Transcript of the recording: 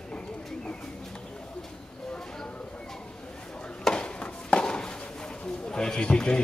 再次貼咗。